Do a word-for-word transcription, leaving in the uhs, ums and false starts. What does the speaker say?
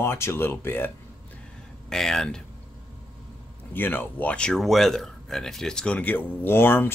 Watch a little bit and, you know, watch your weather. And if it's gonna get warm